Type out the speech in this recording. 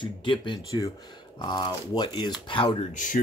To dip into what is powdered sugar.